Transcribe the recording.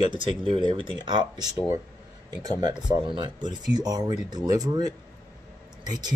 Have to take literally everything out the store and come back the following night. But if you already deliver it, they can't.